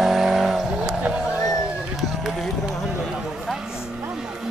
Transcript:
Yo te vi trabajando ahí.